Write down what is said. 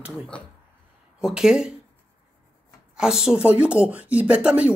Doing. Okay? As so for you go, e better make you.